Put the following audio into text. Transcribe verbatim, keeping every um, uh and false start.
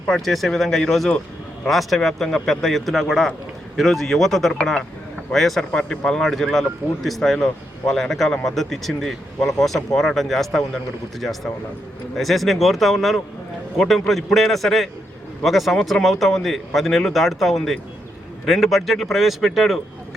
ఏర్పాటు చేసే విధంగా ఈరోజు రాష్ట్ర వ్యాప్తంగా పెద్ద ఎత్తున కూడా ఈరోజు యువత తరపున వైఎస్ఆర్ పార్టీ పల్నాడు జిల్లాలో పూర్తి స్థాయిలో వాళ్ళ వెనకాల మద్దతు ఇచ్చింది, వాళ్ళ కోసం పోరాటం చేస్తూ ఉందని కూడా గుర్తు చేస్తూ ఉన్నాను. దయచేసి నేను కోరుతా ఉన్నాను, కూటమి ప్రభుత్వం ఇప్పుడైనా సరే ఒక సంవత్సరం అవుతా ఉంది, పది నెలలు దాటుతూ ఉంది, రెండు బడ్జెట్లు ప్రవేశపెట్టాడు.